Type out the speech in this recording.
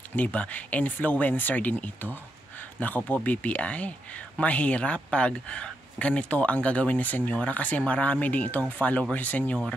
'Di ba? Influencer din ito. Nako po, BPI. Mahirap pag ganito ang gagawin ni Senyora kasi marami din itong followers si Senyora.